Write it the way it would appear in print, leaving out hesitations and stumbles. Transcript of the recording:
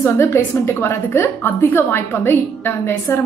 வந்து பிளேஸ்மெண்ட்டுக்கு வரதுக்கு அதிக வாய்ப்பு வந்து இந்த எஸ்ஆர்எம்.